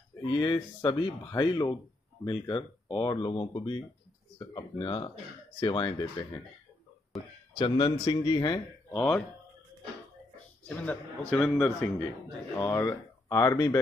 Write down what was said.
ये सभी भाई लोग मिलकर और लोगों को भी अपना सेवाएं देते हैं। चंदन सिंह जी हैं और शिविंदर सिंह जी और आर्मी।